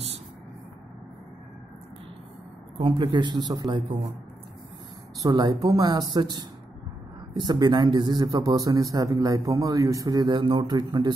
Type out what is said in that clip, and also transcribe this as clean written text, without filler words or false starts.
Complications of lipoma. So lipoma as such is a benign disease. If a person is having lipoma, usually there no treatment is